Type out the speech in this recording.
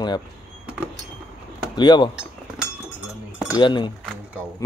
ครับ เหลือบ่ เหลือหนึ่ง เหลือหนึ่ง เก่า